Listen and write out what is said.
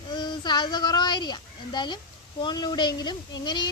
സാധ്യത കുറവായിരിക്കാം. എന്തായാലും ഫോണിലൂടെയെങ്കിലും എങ്ങനെയെങ്കിലും.